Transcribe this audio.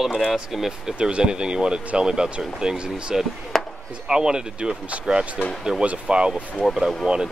Him and asked him if there was anything he wanted to tell me about certain things, and he said, because I wanted to do it from scratch, there was a file before, but I wanted